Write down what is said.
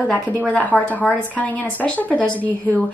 That could be where that heart-to-heart is coming in, especially for those of you who